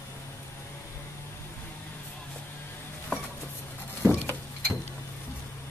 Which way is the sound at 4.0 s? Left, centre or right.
Right.